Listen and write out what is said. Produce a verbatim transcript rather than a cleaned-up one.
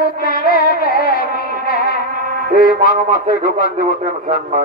এই মাঘ মাসে ঢোকান দেবো, টেনশন নাই।